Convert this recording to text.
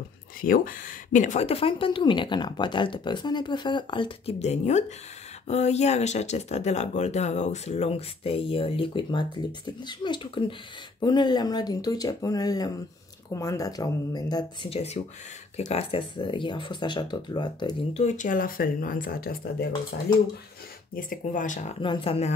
fiu. Bine, foarte fain pentru mine, că na, poate alte persoane preferă alt tip de nude. Iarăși acesta de la Golden Rose Long Stay Liquid Matte Lipstick. Deci nu mai știu când, pe unele le-am luat din Turcia, pe unele le-am comandat la un moment dat. Sincer să fiu, cred că astea a fost așa tot luat din Turcia. La fel, nuanța aceasta de rozaliu este cumva așa nuanța mea.